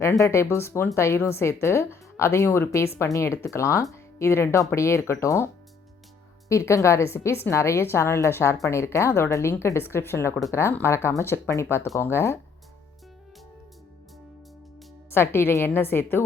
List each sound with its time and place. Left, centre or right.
0.0 s a woman's voice: centre
6.5 s a woman's voice: centre
15.1 s a woman's voice: centre